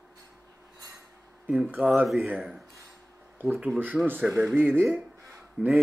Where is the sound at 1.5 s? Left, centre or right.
Right.